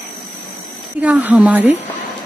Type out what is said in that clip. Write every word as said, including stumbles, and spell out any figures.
हमारे।